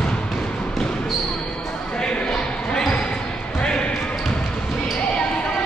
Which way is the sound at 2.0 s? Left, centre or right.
Centre.